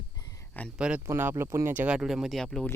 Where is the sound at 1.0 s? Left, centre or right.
Right.